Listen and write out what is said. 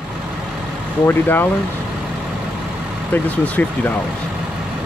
$40. I think this one's $50.